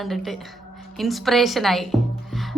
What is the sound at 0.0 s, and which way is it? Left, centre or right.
A woman's voice, centre.